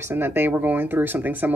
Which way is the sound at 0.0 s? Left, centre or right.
Right.